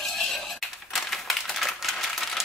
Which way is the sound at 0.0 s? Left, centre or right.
Centre.